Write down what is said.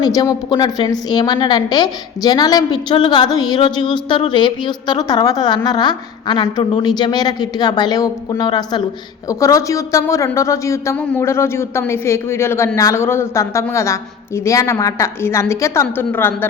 నిజం ఒప్పుకున్నాడు ఫ్రెండ్స్. ఏమన్నాడంటే జనాలేం పిచ్చోళ్ళు కాదు, ఈ రోజు చూస్తారు రేపు చూస్తారు తర్వాత అన్నారా అని అంటుండు. నిజమేరా కిట్గా, భలే ఒప్పుకున్నావు అసలు. ఒక రోజు చూస్తాము, రెండో రోజు చూస్తాము, మూడో రోజు చూస్తాము నీ ఫేక్ వీడియోలు, కానీ నాలుగో రోజులు తంతాము కదా, ఇదే అన్నమాట. ఇది అందుకే తంతుండ్రు అందరు.